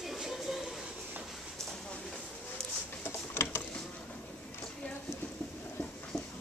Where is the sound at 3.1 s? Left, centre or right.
Left.